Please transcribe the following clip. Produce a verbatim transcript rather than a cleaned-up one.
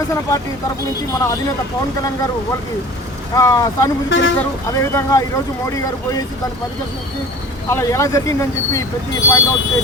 Janasena party తరపు నుంచి మన అధినేత పవన్ కళ్యాణ్ గారు వాళ్ళకి ఆ, సానుభూతి తెలిపారు. అదేవిధంగా ఈరోజు మోడీ గారు పోయేసి దాన్ని పరిశీలించి అలా ఎలా జరిగిందని చెప్పి ప్రతి పాయింట్ అవుట్.